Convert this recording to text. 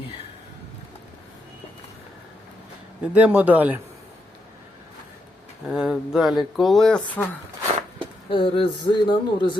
Йдемо далі. Далі колеса, резина. Ну, резина.